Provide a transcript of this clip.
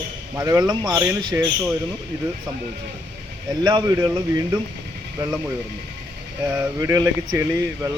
മഴവെള്ളം മാറിയതിന് ശേഷമായിരുന്നു ഇത് സംഭവിച്ചത്. എല്ലാ വീടുകളിലും വീണ്ടും വെള്ളം ഉയർന്നു. വീടുകളിലേക്ക് ചെളി വെള്ളം.